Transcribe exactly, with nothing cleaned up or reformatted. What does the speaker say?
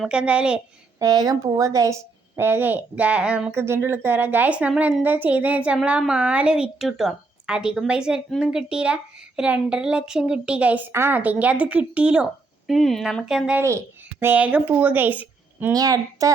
നമുക്ക് എന്തായാലും വേഗം പോവാ ഗൈസ്. വേഗം നമുക്ക് ഇതിന്റെ ഉള്ളിൽ കയറാം ഗൈസ്. നമ്മൾ എന്താ ചെയ്തതെന്ന് വെച്ചാൽ നമ്മൾ ആ മാല വിറ്റുട്ടോ. അധികം പൈസ ഒന്നും കിട്ടിയില്ല, രണ്ടര ലക്ഷം കിട്ടി ഗൈസ്. ആ അതെങ്കിൽ അത് കിട്ടിയില്ലോ. നമുക്ക് എന്തായാലേ വേഗം പോവാ ഗൈസ്. ഇനി അടുത്ത.